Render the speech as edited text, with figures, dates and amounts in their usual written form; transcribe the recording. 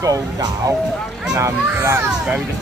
Gold now, and that is very.